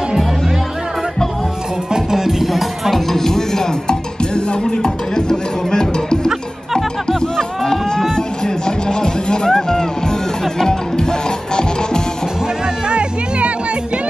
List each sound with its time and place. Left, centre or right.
2.0 s music: centre
2.4 s music: centre
3.1 s music: centre
7.1 s a sound: centre
8.6 s music: left
10.6 s music: left